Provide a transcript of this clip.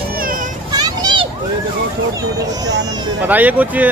तो ये देखो छोटे छोटे बच्चे आनंद ले रहे हैं। बताइए कुछ।